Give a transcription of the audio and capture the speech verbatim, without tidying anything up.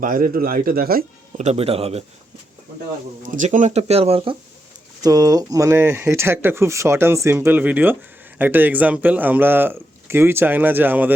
বাইরে একটু লাইটে দেখাই, ওটা বেটার হবে। যে কোনো একটা পেয়ার বার কর। তো মানে এটা একটা খুব short and simple video, একটা এক্সাম্পল। আমরা কেউই চাই না যে আমাদের।